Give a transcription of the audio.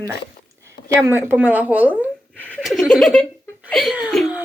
Я помила голову.